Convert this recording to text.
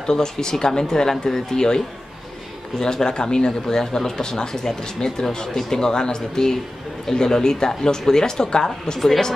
Todos físicamente delante de ti hoy, que pudieras ver a Camino, que pudieras ver los personajes de A 3 metros, de Tengo ganas de ti, el de Lolita, los pudieras tocar, los pudieras.